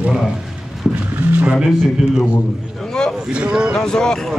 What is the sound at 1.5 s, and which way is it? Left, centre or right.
Speech, centre.